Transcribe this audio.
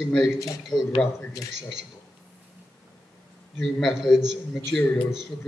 To make tactile graphics accessible. New methods and materials for